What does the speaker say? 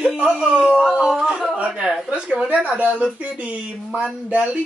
Oh. Oke, terus kemudian ada Lutfi di Mandalika.